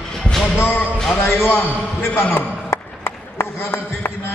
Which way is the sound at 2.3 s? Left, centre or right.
Left.